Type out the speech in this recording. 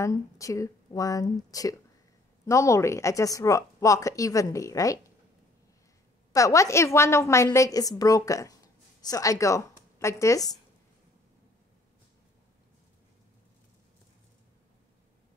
1, 2, 1, 2. Normally, I just walk evenly, right? But what if one of my leg is broken? So I go like this.